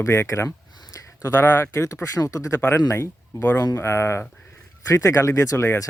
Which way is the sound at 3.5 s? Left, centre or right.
Left.